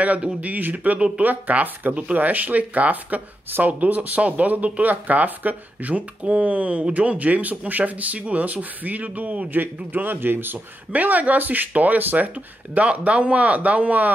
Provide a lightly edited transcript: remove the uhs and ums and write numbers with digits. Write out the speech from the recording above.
Era dirigido pela doutora Kafka, doutora Ashley Kafka, saudosa doutora Kafka, junto com o John Jameson como chefe de segurança, o filho do Jonah Jameson. Bem legal essa história, certo? Dá uma.